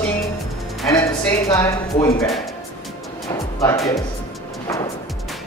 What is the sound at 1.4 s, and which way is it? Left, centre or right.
Speech, centre.